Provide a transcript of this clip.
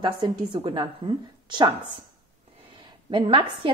Das sind die sogenannten Chunks. Wenn Max jetzt